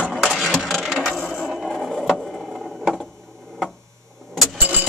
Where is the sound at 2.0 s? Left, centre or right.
Centre.